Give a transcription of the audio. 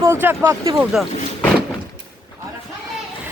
Olacak vakti buldu.